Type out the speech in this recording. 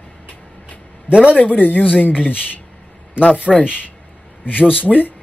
They not even dey use English. Na French. Je suis.